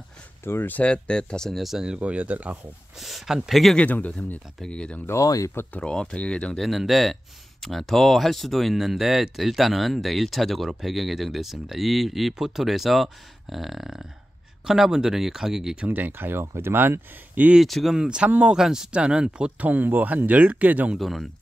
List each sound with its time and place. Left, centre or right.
0.7 s speech: left
1.5 s speech: centre
1.9 s speech: right
3.0 s speech: centre
3.8 s speech: left
4.6 s speech: left
6.5 s speech: centre
16.1 s speech: right
17.6 s speech: centre
17.9 s speech: centre
19.6 s speech: right
21.0 s speech: centre